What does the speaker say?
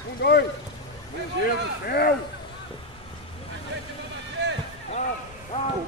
1, 2. Meu Deus do céu! Calma, calma.